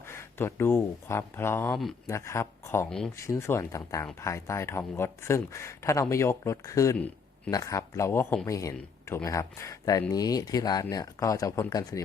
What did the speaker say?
ตรวจดูความพร้อมนะครับของชิ้นส่วนต่างๆ ภายใต้ท้องรถ ซึ่งถ้าเราไม่ยกรถขึ้นนะครับ เราก็คงไม่เห็นถูกไหมครับ แต่นี้ที่ร้านเนี่ยก็จะพ่นกันสนิม